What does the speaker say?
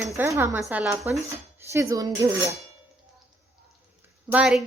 नंतर हा मसाला आपण शिजवून घेऊया. बारीक.